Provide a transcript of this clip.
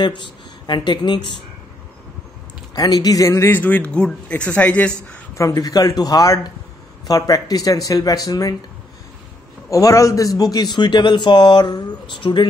And techniques, and it is enriched with good exercises from difficult to hard for practice and self-assessment. Overall, this book is suitable for students.